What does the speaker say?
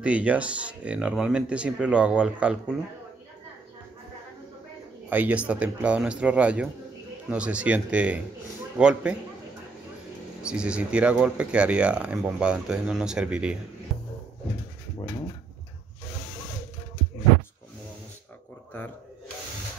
Puntillas, normalmente siempre lo hago al cálculo. Ahí ya está templado nuestro rayo, no se siente golpe. Si se sintiera golpe quedaría embombado, entonces no nos serviría. Bueno, vemos cómo vamos a cortar.